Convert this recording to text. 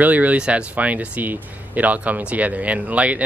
Really, really satisfying to see it all coming together. And